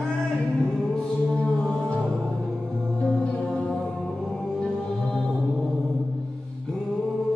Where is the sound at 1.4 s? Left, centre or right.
Centre.